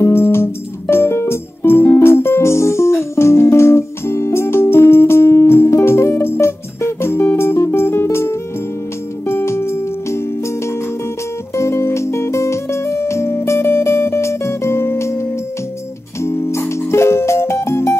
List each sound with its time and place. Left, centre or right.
0.0 s music: left
11.5 s music: left